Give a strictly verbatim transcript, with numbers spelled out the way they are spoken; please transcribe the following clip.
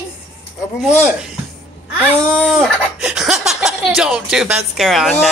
Open what? Ah! Don't do mascara on